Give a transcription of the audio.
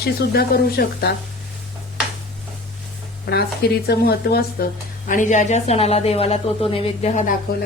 सुद्धा करू शकता, पण आज खिरीचं महत्व असतं आणि ज्या ज्या सणाला देवाला तो तो नैवेद्य हा दाखवला.